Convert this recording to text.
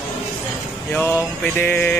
Yung pwede.